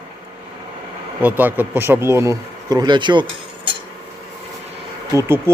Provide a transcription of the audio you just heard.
Отак от по шаблону круглячок. Тут упор.